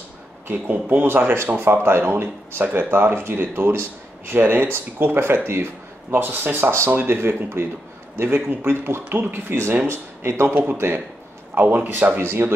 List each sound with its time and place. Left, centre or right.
0.5 s speech: right
9.8 s speech: right
11.5 s speech: right
12.2 s speech: right